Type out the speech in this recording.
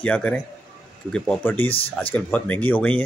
किया करें, क्योंकि प्रॉपर्टीज़ आजकल बहुत महंगी हो गई हैं।